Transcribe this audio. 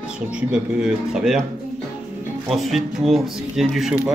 Son tube un peu de travers. Ensuite, pour ce qui est du chauffage,